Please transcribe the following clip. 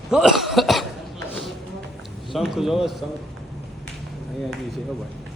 શંખ જોવો, શંખ અહીંયા છે ભાઈ.